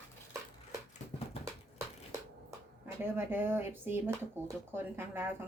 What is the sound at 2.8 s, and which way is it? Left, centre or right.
Speech, centre.